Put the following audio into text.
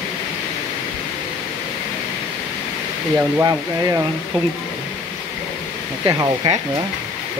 Bây giờ mình qua một cái khung, một cái hồ khác nữa.